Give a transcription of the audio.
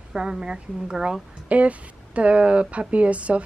from American Girl. If the puppy is still